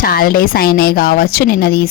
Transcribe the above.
చాలా డేస్ అయినాయి కావచ్చు నిన్న.